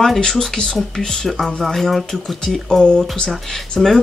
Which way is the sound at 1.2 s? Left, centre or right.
Centre.